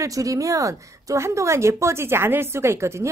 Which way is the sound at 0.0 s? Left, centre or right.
Right.